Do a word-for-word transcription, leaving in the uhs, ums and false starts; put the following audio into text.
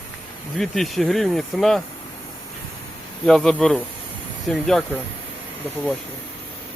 дві тисячі гривень ціна. Я заберу. Всім дякую. До побачення.